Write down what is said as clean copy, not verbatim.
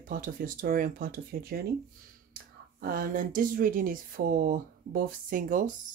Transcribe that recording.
Part of your story and part of your journey. And this reading is for both singles.